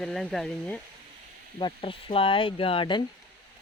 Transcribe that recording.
ഇതെല്ലാം കഴിഞ്ഞ് butterfly garden.